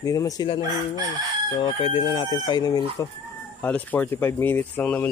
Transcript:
Hindi naman sila nahingal. So pwede na natin painumin to. Halos 45 minutes lang naman.